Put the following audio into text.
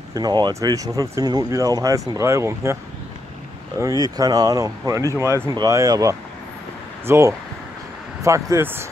Genau, jetzt rede ich schon 15 Minuten wieder um heißen Brei rum hier. Irgendwie, keine Ahnung. Oder nicht um heißen Brei, aber so. Fakt ist,